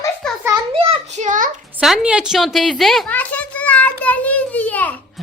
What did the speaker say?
Sen niye açıyorsun? Sen niye açıyorsun teyze? Başlasınlar deli diye.